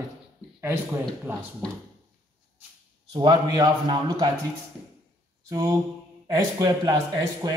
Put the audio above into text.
X squared plus 1. So what we have now, look at it. So x squared plus x squared.